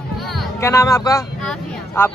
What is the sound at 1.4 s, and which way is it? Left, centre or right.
Vehicle, centre.